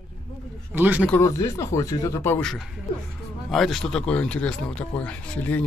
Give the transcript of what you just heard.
Лыжный курорт здесь находится или это повыше? А это что такое интересно? Вот такое селение.